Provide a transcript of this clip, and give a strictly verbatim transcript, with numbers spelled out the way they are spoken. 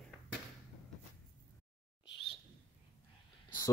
So.